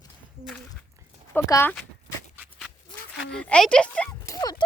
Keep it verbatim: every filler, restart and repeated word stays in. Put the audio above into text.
Пока. Ej, to jest ten, to